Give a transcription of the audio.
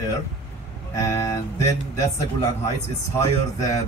There. And then that's the Golan Heights. It's higher than